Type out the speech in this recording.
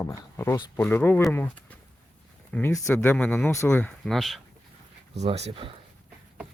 Розполіровуємо місце, де ми наносили наш засіб.